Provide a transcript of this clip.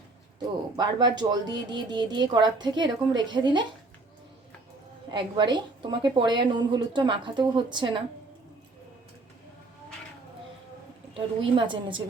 তো বারবার জল দিয়ে দিয়ে দিয়ে দিয়ে করার থেকে এরকম রেখে দিলে একবারেই তোমাকে পরে আর নুন হলুদটা মাখাতেও হচ্ছে না। এটা রুই মাছ এনেছে।